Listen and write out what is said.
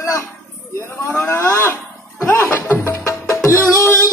ಏನು ಮಾಡೋಣ?